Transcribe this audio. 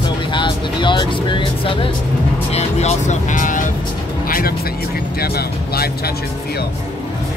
So we have the VR experience of it, and we also have items that you can demo, live touch and feel.